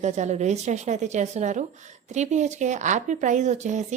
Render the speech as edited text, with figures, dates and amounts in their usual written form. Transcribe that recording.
గజాలు రిజిస్ట్రేషన్ అయితే చేస్తున్నారు. 3 BHK RP price వచ్చేసి.